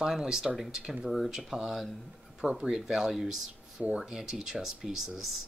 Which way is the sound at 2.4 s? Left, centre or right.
Centre.